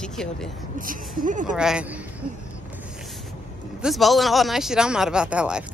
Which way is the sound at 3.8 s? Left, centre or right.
Centre.